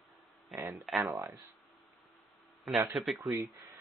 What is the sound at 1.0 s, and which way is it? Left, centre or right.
Speech, right.